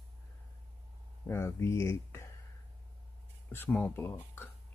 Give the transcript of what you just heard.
V8 small block.